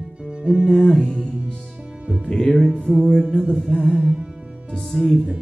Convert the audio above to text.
And now he's preparing for another fight to save the